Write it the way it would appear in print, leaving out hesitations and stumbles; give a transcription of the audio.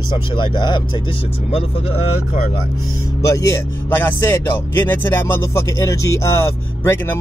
Some shit like that. I have to take this shit to the motherfucking car lot. But yeah, like I said though, getting into that motherfucking energy of breaking the